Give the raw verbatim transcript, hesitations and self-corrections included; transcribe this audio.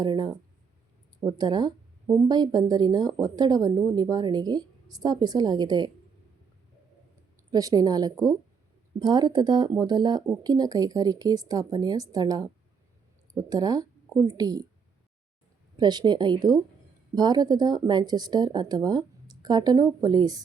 ಕಾರಣ? ಉತ್ತರ: ಮುಂಬೈ ಬಂದರಿನ ಒತ್ತಡವನ್ನು ನಿವಾರಣೆಗೆ ಸ್ಥಾಪಿಸಲಾಗಿದೆ. ಪ್ರಶ್ನೆ ನಾಲ್ಕು: ಭಾರತದ ಮೊದಲ ಉಕ್ಕಿನ ಕೈಗಾರಿಕೆ ಸ್ಥಾಪನೆಯ ಸ್ಥಳ? ಉತ್ತರ: ಕುಲ್ಟಿ. ಪ್ರಶ್ನೆ ಐದು: ಭಾರತದ ಮ್ಯಾಂಚೆಸ್ಟರ್ ಅಥವಾ ಕಾಟನೋಪೊಲಿಸ್.